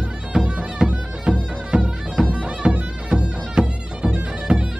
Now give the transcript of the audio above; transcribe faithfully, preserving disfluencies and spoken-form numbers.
(no speech)